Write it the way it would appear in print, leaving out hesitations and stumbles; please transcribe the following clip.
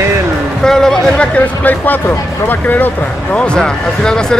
Pero él va a querer su Play 4, no va a querer otra, ¿no? O sea, al final va a ser.